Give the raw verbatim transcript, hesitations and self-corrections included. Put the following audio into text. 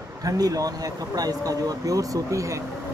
ठंडी लॉन है, कपड़ा इसका जो है प्योर सूती है।